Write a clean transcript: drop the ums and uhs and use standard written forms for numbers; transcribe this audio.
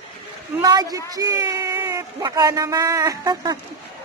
Magic Chip! Baka naman.